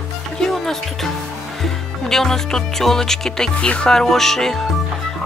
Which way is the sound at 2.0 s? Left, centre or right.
Centre.